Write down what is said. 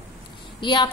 ये आप।